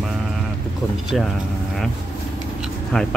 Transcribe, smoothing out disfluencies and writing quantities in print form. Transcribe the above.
มากทุกคนจ๋า ถ่าย